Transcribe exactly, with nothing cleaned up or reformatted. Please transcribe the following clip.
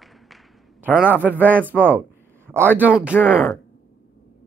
Turn off advanced mode. I don't care.